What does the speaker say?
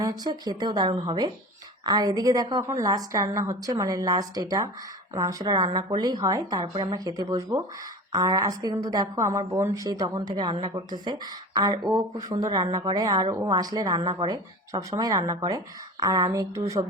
হচ্ছে খেতেও দারুণ হবে। আর এদিকে দেখো এখন লাস্ট রান্না হচ্ছে, মানে লাস্ট এটা মাংসটা রান্না করলেই হয়, তারপরে আমরা খেতে বসবো। আর আজকে কিন্তু দেখো আমার বোন সেই তখন থেকে রান্না করতেছে, আর ও খুব সুন্দর রান্না করে, আর ও আসলে রান্না করে, সবসময় রান্না করে। আর আমি একটু সবজি।